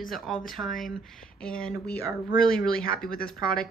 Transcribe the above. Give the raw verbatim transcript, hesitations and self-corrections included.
Use it all the time, and we are really, really happy with this product.